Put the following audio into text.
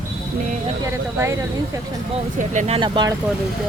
ને અત્યારે તો વાયરલ ઇન્ફેક્શન બહુ છે, એટલે નાના બાળકોનું.